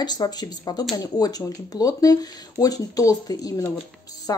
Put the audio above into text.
Качество вообще бесподобное, они очень-очень плотные, очень толстые именно вот.